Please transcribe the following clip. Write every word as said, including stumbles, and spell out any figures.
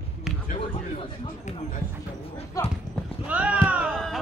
재건축에 신축 건물 잘 쓴다고.